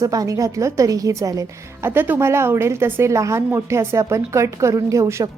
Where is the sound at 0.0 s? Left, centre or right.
Right.